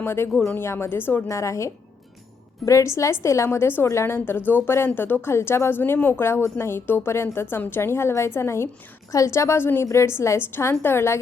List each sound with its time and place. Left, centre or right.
0.0 s a woman's voice: left
1.3 s a woman's voice: left